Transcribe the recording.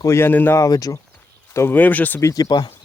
Кого я ненавиджу, то ви вже собі, типа,